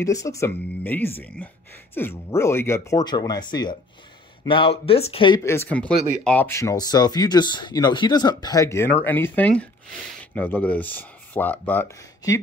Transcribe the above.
This looks amazing. This is really good portrait when I see it. Now, this cape is completely optional. So if you just, you know, he doesn't peg in or anything. You know, look at this flat butt. He